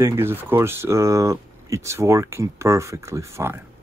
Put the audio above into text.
Thing is, of course, it's working perfectly fine.